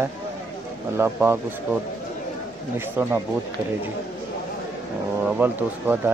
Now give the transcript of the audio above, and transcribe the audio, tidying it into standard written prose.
अल्लाह पाक उसको निस्तो नाबूद करे जी। और अव्वल तो उसको।